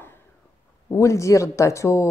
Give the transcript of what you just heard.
ولدي رضعته.